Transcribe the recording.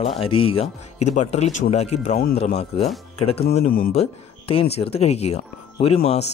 അരിയുക. ഇത് ബട്ടറിൽ ചൂടാക്കി ബ്രൗൺ നിറമാക്കുക. കിടക്കുന്നതിന് മുമ്പ് തേൻ ചേർത്ത് കഴിക്കുക. ഒരു മാസം.